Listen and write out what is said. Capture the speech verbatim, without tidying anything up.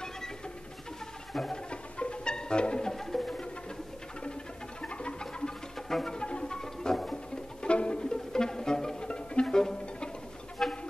(no speech)